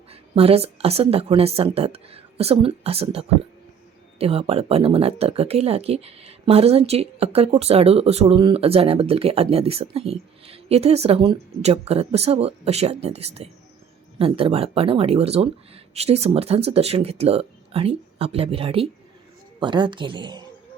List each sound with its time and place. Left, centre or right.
0.1 s speech: right